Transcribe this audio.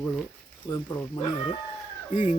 ಕುವೆಂಪುರವ್ರ ಮನೆಯವರು. ಈ.